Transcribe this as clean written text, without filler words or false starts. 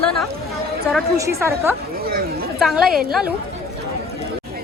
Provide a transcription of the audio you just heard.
ना जरा ठुशीसारखं चांगला येईल ना लुक.